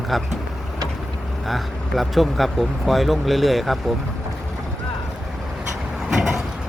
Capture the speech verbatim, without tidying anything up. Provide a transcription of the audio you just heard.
ครับ อ่ะรับชมครับผมคอยลงเรื่อยๆครับผม